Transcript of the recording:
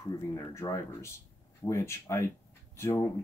Improving their drivers, which I don't.